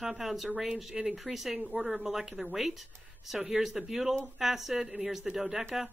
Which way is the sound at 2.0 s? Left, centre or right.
Centre.